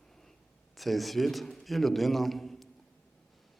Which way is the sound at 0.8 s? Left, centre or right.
Centre.